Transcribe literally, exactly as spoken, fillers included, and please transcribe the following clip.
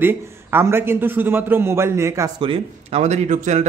আমরা কিন্তু শুধুমাত্র মোবাইল নিয়ে কাজ করি। আমাদের ইউটিউব চ্যানেলটা।